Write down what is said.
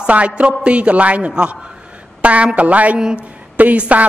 សាយគ្រប់ទីកន្លែងទាំងអស់ តាមកន្លែងទីសា